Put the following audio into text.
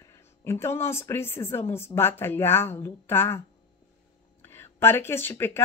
Então, nós precisamos batalhar, lutar, para que este pecado